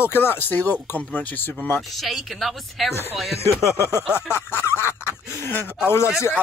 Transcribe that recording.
Look at that, see, look, complimentary Super Mac. Shaking, that was terrifying. I was actually,